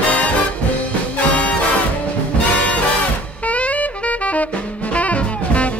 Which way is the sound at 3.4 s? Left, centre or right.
Left.